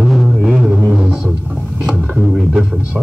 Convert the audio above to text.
Yeah, I mean, it's a completely different.